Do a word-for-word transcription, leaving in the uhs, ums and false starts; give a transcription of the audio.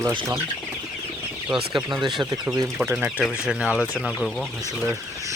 আসলাম। তো আজকে আপনাদের সাথে খুবই ইম্পর্টেন্ট একটা বিষয় নিয়ে আলোচনা করব। আসলে।